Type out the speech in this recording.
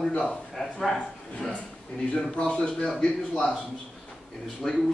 That's right. That's right. And he's in the process now of getting his license, and his legal.